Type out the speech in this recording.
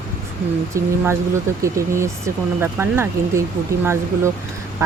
চিংড়ি মাছগুলো তো কেটে নিয়ে এসছে, কোনো ব্যাপার না, কিন্তু এই পুঁটি মাছগুলো।